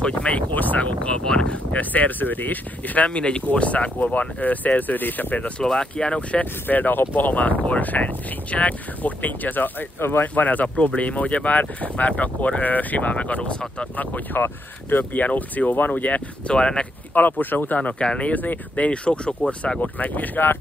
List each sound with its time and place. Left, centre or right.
0.0 s speech: left
1.8 s speech: left
3.0 s speech: left
4.0 s speech: left
5.6 s speech: left
6.7 s speech: left
13.1 s speech: left
13.9 s speech: left
16.5 s speech: left
17.1 s speech: left
17.9 s speech: left
18.3 s speech: left
18.8 s speech: left
19.8 s speech: left